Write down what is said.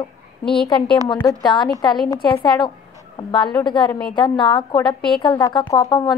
నీకంటే ముందు దాని తల్లిని చేశాడు. బల్లుడు గారి మీద నాకు కూడా పీకల దాకా కోపం ఉంది.